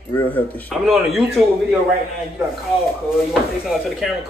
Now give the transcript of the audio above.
Real healthy shit. I'm doing a YouTube video right now. You done called, cuz. You want to say something to the camera,